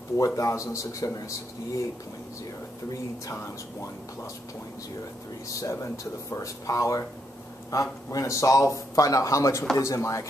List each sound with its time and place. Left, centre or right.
0.2 s a man's voice: left
3.3 s a man's voice: left
5.5 s a man's voice: left